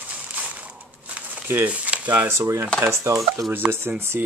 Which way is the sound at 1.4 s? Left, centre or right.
Right.